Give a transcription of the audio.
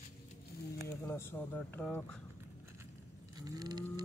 ये अपना सौदा ट्रक।